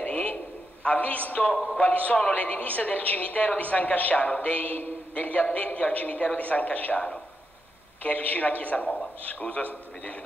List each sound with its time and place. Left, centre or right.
0.0 s a sound: left
0.8 s a woman's voice: left
8.0 s a woman's voice: left